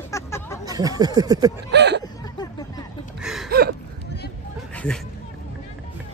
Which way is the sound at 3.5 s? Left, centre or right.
Right.